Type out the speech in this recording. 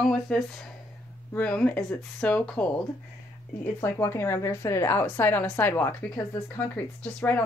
With this room is it's so cold. It's like walking around barefooted outside on a sidewalk because this concrete's just right on.